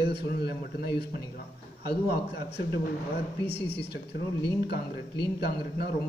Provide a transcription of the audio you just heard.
சூழ்நிலை மட்டும்தான் யூஸ் பண்ணிக்கலாம். அதுவும் acceptable for BCG ஸ்ட்ரக்சரும் lean concrete. Lean காங்கிரீட்னா ரொம்ப.